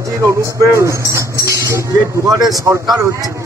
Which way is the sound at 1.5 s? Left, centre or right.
Right.